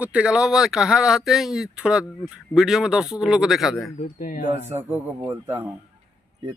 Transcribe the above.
तेगलवा बाबा कहाँ रहते हैं, ये थोड़ा वीडियो में दर्शकों लोग को दिखा दें। दर्शकों को बोलता हूँ, ये।